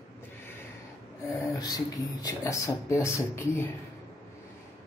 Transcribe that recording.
É o seguinte, essa peça aqui.